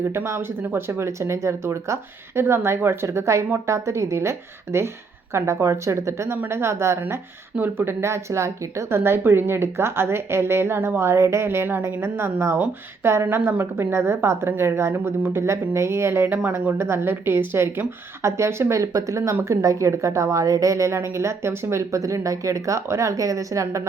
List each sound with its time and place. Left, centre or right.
0.1 s speech: right